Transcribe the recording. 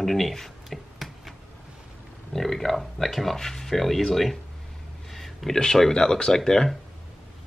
Underneath. There we go. That came out fairly easily. Let me just show you what that looks like there.